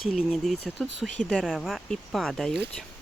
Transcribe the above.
Цій лінії, дивіться, тут сухі дерева і падають.